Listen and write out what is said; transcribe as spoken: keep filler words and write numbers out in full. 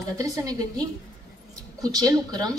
Dar trebuie să ne gândim cu ce lucrăm.